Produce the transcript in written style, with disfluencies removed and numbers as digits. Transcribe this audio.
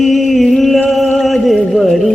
ഇല്ലാതെ വരും.